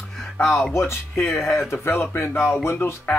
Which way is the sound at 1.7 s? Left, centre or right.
Left.